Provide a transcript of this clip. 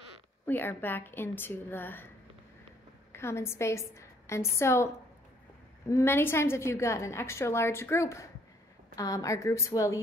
We are back into the common space. And so many times if you've got an extra large group, our groups will